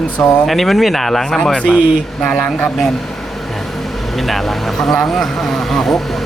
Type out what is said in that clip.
2 อันนี้มันมีหน้าหลังนะ 3 บ่แม่นบ่ 4หน้าหลังครับแมน มีหน้าหลังนะ ข้างหลัง56บ่